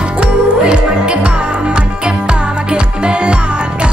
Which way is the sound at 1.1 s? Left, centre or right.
Right.